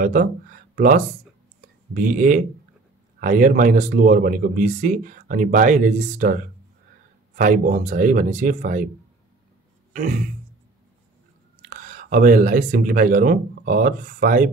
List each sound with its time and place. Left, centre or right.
0.0 s speech: right
7.3 s speech: right
9.9 s speech: right
11.7 s speech: right